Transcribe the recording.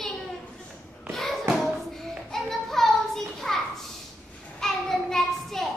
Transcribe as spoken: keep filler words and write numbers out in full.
Petals in the posy patch. And the next day.